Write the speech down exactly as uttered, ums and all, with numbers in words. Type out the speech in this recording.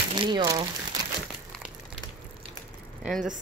meal. And just